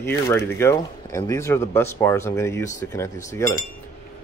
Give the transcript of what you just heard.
Here, ready to go, and these are the bus bars I'm going to use to connect these together.